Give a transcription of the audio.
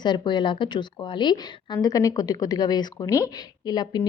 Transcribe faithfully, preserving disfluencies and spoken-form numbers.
సరిపోయేలాగా చూసుకోవాలి. అందుకని కొద్ది కొద్దిగా వేసుకొని ఇలా పిండి.